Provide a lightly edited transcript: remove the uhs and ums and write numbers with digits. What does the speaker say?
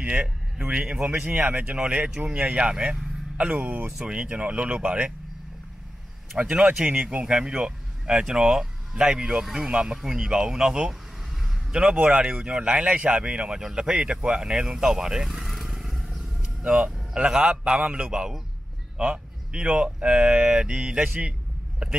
တဲ့လူတွေ information ရမယ်ကျွန်တော်လည်းအကျိုးမြတ်ရမယ်အဲ့လိုဆိုရင်ကျွန်တော်အလုပ်လုပ်ပါတယ်။ကျွန်တော်အချိန်ကြီးကုန်ခံပြီးတော့ကျွန်တော်လိုက်ပြီးတော့ဘယ်သူမှမကူညီပါဘူး။နောက်ဆုံးကျွန်တော်ဘော်ဒါတွေကိုကျွန်တော် line လိုက်ရှာပေးနေတော့မှကျွန်တော်လက်ဖက်ရည်တစ်ခွက်အနည်းဆုံးတောက်ပါတယ်။တော့အလကားဘာမှမလုပ်ပါဘူးနော်။ပြီးတော့အဲဒီလက်ရှိအသ